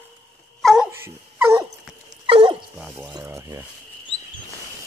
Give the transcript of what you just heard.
Oh, shit. Barbed wire out here.